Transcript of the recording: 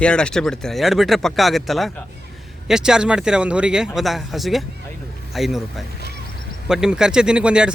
ಎರಡು ಅಷ್ಟೇ ಬಿಡ್ತೀರಾ? ಎರಡು ಬಿಟ್ಟರೆ ಪಕ್ಕ ಆಗುತ್ತಲ್ಲ? ಎಷ್ಟು ಚಾರ್ಜ್ ಮಾಡ್ತೀರಾ ಒಂದು ಹೋರಿಗೆ, ಒಂದು ಹಸುಗೆ? 500 ರೂಪಾಯಿ. ಬಟ್ ನಿಮ್ಮ ಖರ್ಚೆ ದಿನಕ್ಕೆ ಒಂದು ಎರಡು.